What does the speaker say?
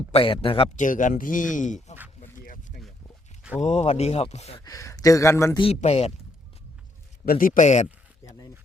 8นะครับ เจอกันที่ สวัสดีครับ โอ้สวัสดีครับ เจอกันวันที่8วันที่8 อย่างไรเนี่ย